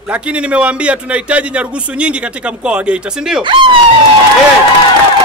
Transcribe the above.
Lakini nimewaambia tunahitaji Nyarugusu nyingi katika mkoa wa Geita, si ndio?